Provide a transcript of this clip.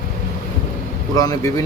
কোরআনে বিভিন্ন।